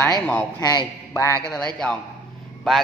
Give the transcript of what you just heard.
Lái 1 2 3 cái tay lái tròn, ba.